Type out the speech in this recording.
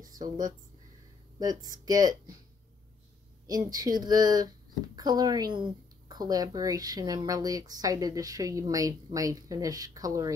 So let's get into the coloring collaboration. I'm really excited to show you my finished coloring.